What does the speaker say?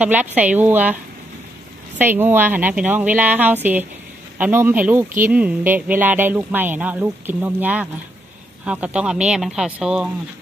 สำหรับใส่วัว ใส่งัวหั่นนะพี่น้อง เวลาเฮาสิเอานมให้ลูกกิน เวลาได้ลูกใหม่อะเนาะ ลูกกินนมยากอะ เฮาก็ต้องเอาแม่มันเข้าซอง